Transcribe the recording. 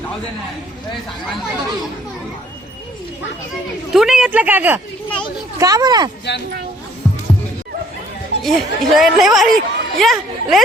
तू नाही घेतलं का ग? का बरं? लय भारी या लय.